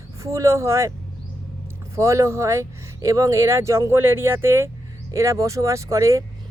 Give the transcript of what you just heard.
ফুলও হয়, ফলও হয় এবং এরা জঙ্গল এরিয়াতে এরা বসবাস করে।